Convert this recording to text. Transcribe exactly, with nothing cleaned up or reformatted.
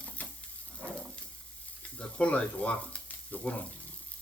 일단 콜라에 좋아. 요거는.